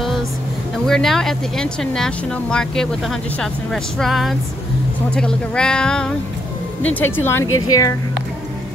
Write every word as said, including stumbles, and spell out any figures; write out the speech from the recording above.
And we're now at the international market with a hundred shops and restaurants. So we'll take a look around. It didn't take too long to get here.